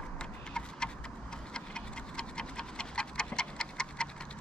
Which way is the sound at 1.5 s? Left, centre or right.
Left.